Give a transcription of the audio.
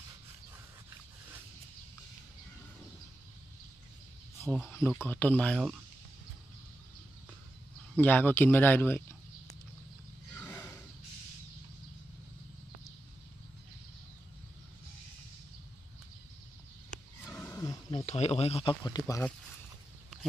โอ้ดูกอต้นไม้ครับ ยาก็กินไม่ได้ด้วย เราถอยออกให้เขาพักผ่อนดีกว่าครับ